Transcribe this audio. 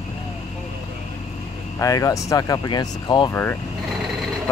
I got stuck up against the culvert.